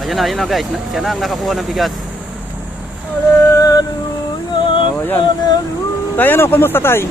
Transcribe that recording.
Ayan na guys. Siya na ang nakakuha ng bigas. Hallelujah. Oh, ayan. Tay, ano, kumusta tay?